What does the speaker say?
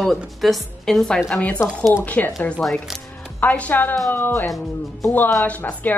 This inside, I mean, it's a whole kit. There's like eyeshadow and blush, mascara.